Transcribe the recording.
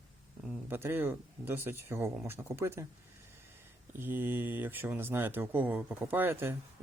Батарею досить фігово можна купити. І якщо ви не знаєте, у кого ви покупаєте,